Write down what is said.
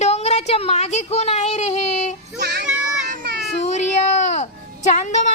डोंगराच्या मागे कोण आहे रे हे? सूर्य. चांद.